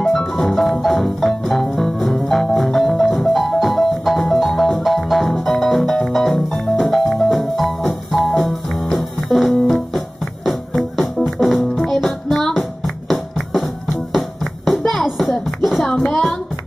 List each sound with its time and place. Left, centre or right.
0.4 s music: centre
15.0 s a sound: centre
16.0 s music: centre